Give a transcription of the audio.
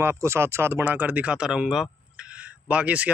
आपको साथ साथ बनाकर दिखाता रहूँगा। बाकी इसके।